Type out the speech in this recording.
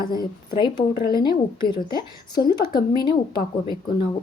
Fry ಪೌಡ್ರಲ್ಲೇ ಉಪ್ಪಿರುತ್ತೆ, ಸ್ವಲ್ಪ ಕಮ್ಮಿನೇ ಉಪ್ಪು ಹಾಕ್ಕೋಬೇಕು ನಾವು.